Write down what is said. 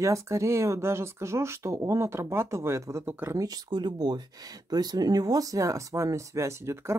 Я скорее даже скажу, что он отрабатывает вот эту кармическую любовь. То есть у него с вами связь идет.